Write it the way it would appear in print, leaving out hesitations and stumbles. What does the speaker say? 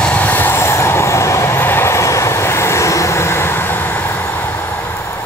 (no speech)